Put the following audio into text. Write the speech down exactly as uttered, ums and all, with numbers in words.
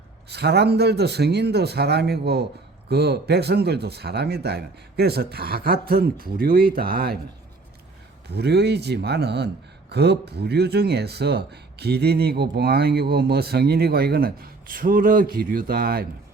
사람들도 성인도 사람이고 그 백성들도 사람이다. 그래서 다 같은 부류이다. 부류이지만은 그 부류 중에서 기린이고 봉황이고 뭐 성인이고 이거는 출어기류다.